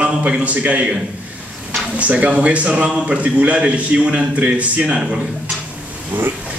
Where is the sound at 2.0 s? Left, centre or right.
Right.